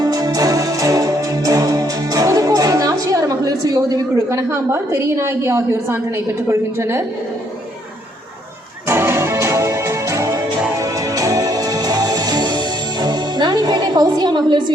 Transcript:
புதுக்கோட்டை நாச்சியார் மகளிர் சுய உதவிக்குழு கனகாம்பாள், பெரியநாயகி ஆகியோர் சான்றினை பெற்றுக் கொள்கின்றனர். ராணிப்பேட்டை பௌசியா மகளிர் சுய